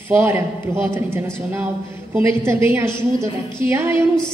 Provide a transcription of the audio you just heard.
Fora, para o Rotary Internacional, como ele também ajuda daqui. Ah, eu não